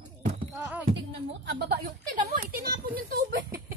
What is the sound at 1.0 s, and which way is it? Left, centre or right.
A child's voice, right.